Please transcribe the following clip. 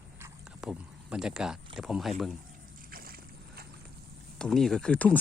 ครับผมบรรยากาศเดี๋ยวผมให้เบิ่ง ตรงนี้ก็คือทุ่ง